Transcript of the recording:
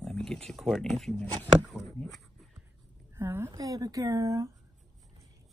Let me get you Courtney if you've never seen Courtney. Hi, baby girl.